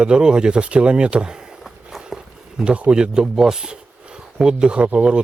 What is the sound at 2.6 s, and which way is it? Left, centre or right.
Speech, right.